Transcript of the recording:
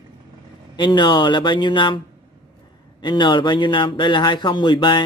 N là bao nhiêu năm? N là bao nhiêu năm? Đây là 2013.